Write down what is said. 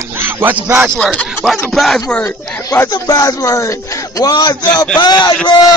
What's the password? What's the password? What's the password? What's the password?